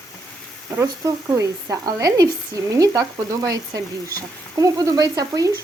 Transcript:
Розтовклися, але не всі. Мені так подобається більше. Кому подобається по-іншому,